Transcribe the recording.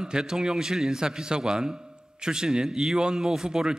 대통령실 인사비서관 출신인 이원모 후보를.